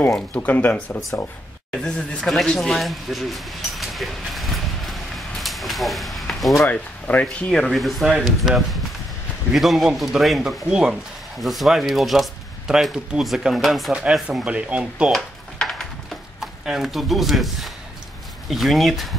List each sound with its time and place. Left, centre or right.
0.3 s speech: left
1.7 s speech: centre
2.3 s a sound: centre
6.7 s speech: centre
7.5 s speech: centre
14.2 s speech: centre
15.1 s a sound: centre
16.3 s speech: centre